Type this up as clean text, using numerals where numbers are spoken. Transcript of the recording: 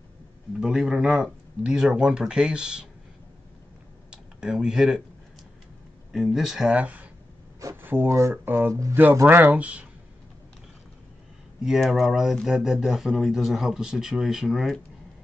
Believe it or not, these are one per case. And we hit it in this half for the Browns. Yeah, rah, rah, that definitely doesn't help the situation, right?